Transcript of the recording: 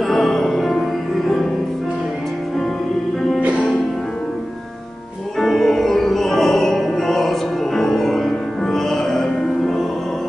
Now the infant King. Oh, love was born that